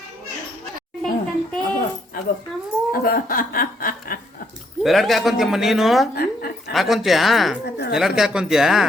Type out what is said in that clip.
ಎಲ್ಲಡ್ಕೆ ಹಾಕೊಂತೀಯಮ್ಮ ನೀನು? ಹಾಕೊಂತೀಯಾ? ಎಲ್ಲಡ್ಕೆ ಹಾಕೊಂತೀಯಾ?